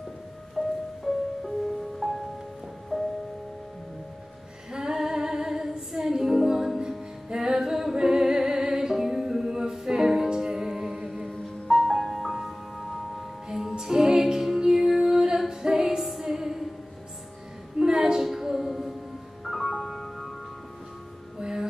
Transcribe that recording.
Has anyone ever read you a fairy tale and taken you to places magical where